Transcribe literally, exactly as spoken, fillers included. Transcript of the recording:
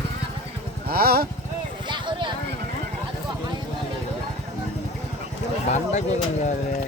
బండకు.